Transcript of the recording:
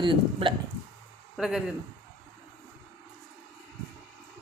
ഇവിടെ ഇവിടെ കയറിയിരുന്നു.